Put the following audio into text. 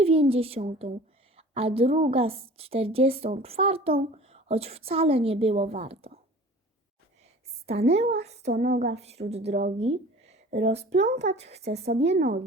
90., a druga z 44., choć wcale nie było warto. Stanęła stonoga wśród drogi, rozplątać chce sobie nogi.